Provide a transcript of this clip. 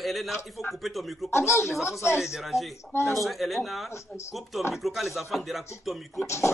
Elena, il faut couper ton micro lorsque les enfants sont les déranger. La sœur Elena, coupe ton micro quand les enfants dérangent, coupe ton micro.